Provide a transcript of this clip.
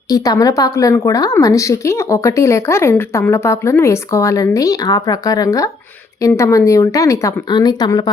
ఈ తమలపాకులను కూడా మనిషికి 1 లేక 2 తమలపాకులను వేసుకోవాలండి. ఆ ప్రకారంగా ఎంతమంది ఉంటే అన్ని తమలపాకులు.